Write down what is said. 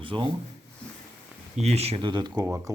Є ще додаткова.